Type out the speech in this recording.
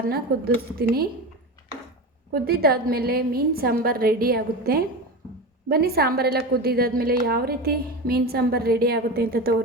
ಕುದಿಸ್ತೀನಿ. ಕುದ್ದಿದ್ದಾದಮೇಲೆ ಮೀನು ಸಾಂಬಾರು ರೆಡಿ ಆಗುತ್ತೆ. ಬನ್ನಿ, ಸಾಂಬಾರೆಲ್ಲ ಕುದ್ದಿದ್ದಾದಮೇಲೆ ಯಾವ ರೀತಿ ಮೀನು ಸಾಂಬಾರು ರೆಡಿ ಆಗುತ್ತೆ ಅಂತ.